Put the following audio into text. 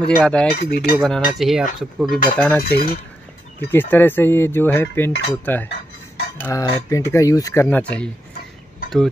मुझे याद आया कि वीडियो बनाना चाहिए, आप सबको भी बताना चाहिए कि किस तरह से ये जो है पेंट होता है, पेंट का यूज़ करना चाहिए। तो।